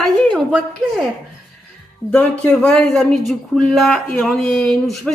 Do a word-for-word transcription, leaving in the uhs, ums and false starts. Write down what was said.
Ça y est, on voit clair. Donc euh, voilà les amis, du coup là, et on est, je sais pas.